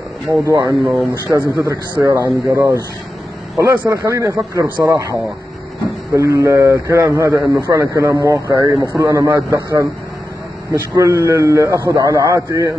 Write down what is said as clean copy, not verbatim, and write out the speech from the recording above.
موضوع انه مش لازم تترك السيارة عن جراج. والله صار خليني أفكر بصراحة بالكلام هذا، انه فعلا كلام واقعي، المفروض أنا ما اتدخل، مش كل اللي اخذ على عاتقي.